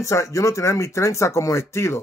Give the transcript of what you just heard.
Yo no tenía mi trenza como estilo.